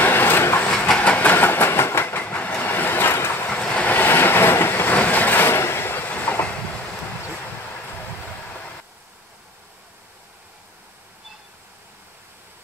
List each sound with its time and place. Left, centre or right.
0.0 s train: left
0.6 s train: left
2.2 s vehicle: centre
2.6 s vehicle: left
3.4 s vehicle: centre
3.9 s vehicle: left
4.9 s train: left